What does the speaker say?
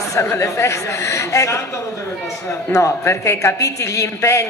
Passano le feste. Ecco. No, perché capiti gli impegni.